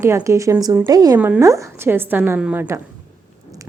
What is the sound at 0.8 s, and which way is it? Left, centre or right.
Speech, right.